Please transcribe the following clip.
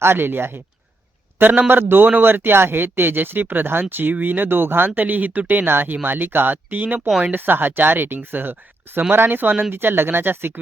आलेली आहे. तर नंबर 2वरती आहे तेजश्री प्रधानची वीण दोघांतली ही तुटेना ही मालिका 3.6च्या रेटिंगसह. समर आणि स्वानंदीच्या लग्नाच्या.